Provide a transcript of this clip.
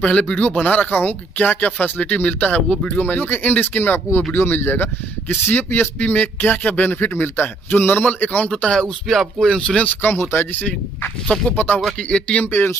पहले वीडियो बना रखा हूं कि क्या क्या फैसिलिटी मिलता है, वो वीडियो मैं के एंड स्क्रीन में आपको वो वीडियो मिल जाएगा कि CAPSP में क्या क्या बेनिफिट मिलता है। जो नॉर्मल अकाउंट होता है उस पर आपको इंश्योरेंस कम होता है, जिसे सबको पता होगा कि ATM पे।